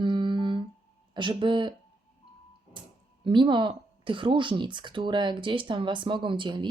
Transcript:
Żeby mimo tych różnic, które gdzieś tam Was mogą dzielić,